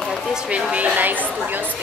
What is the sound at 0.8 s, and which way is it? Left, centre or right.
Speech, right.